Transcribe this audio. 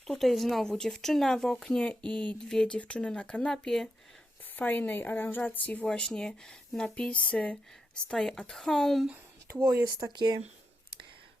Tutaj znowu dziewczyna w oknie i dwie dziewczyny na kanapie. W fajnej aranżacji właśnie napisy Stay at Home. Tło jest takie.